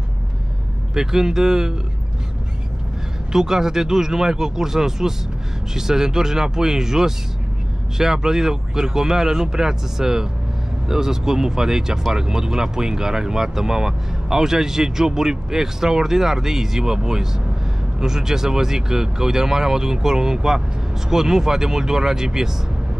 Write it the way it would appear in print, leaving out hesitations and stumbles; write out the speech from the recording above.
Pe când tu ca să te duci numai cu o cursă în sus și să te întorci înapoi în jos și aia plătită cu cârcomeală, nu prea ți să... Eu să scot mufa de aici afară, că mă duc înapoi în garaj, mă arată mama. Au și niște joburi extraordinar de easy, bă, boys. Nu știu ce să vă zic, că uite, numai așa mă duc încolo, mă duc încoa, scot mufa de multe ori la GPS.